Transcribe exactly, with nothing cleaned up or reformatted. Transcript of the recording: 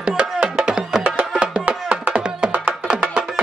(no speech)